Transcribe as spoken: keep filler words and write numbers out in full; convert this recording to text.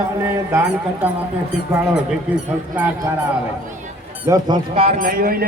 અને દાન કરતા માટે શીખવાડો, જેથી સંસ્કાર સારા આવે. જો સંસ્કાર નહીં હોય ને.